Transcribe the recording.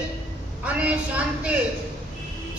અને શાંતિ.